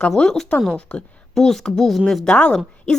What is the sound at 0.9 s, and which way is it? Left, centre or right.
Speech, left.